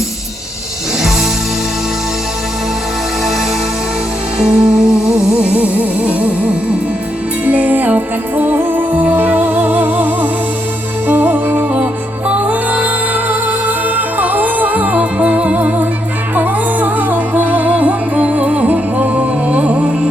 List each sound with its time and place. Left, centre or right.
1.0 s music: centre
4.4 s music: centre
5.3 s music: right
7.4 s music: right
12.3 s music: right